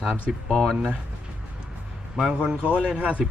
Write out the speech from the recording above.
30 ปอนด์นะ บางคนเขาก็เล่น 50